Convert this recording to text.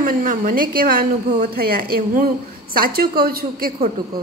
મનમાં મને કેવા અનુભવો થયા એ હું સાચું કહું છું કે ખોટું કહું.